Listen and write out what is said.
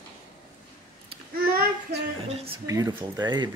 It's a beautiful day.